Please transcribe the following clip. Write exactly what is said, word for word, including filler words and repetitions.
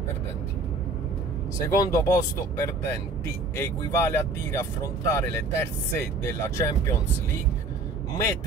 Perdenti. Secondo posto perdenti equivale a dire affrontare le terze della Champions League.